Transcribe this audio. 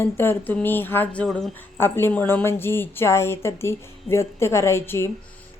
नंतर तुम्ही हात जोडून आपली मनोमन जी इच्छा आहे तर ती व्यक्त करायची.